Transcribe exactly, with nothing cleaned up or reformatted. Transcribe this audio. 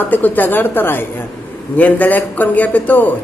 ᱛᱮᱠᱚ ᱪᱟᱜᱟᱲ ᱛᱟᱨᱟᱭᱮᱜᱼᱟ᱾ ᱧᱮᱞ ᱫᱟᱲᱮᱭᱟᱠᱚ ᱠᱟᱱ ᱜᱮᱭᱟ ᱯᱮ ᱛᱚ᱾